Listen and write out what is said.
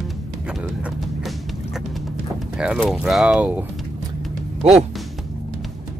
Thả luôn rồi. Ô.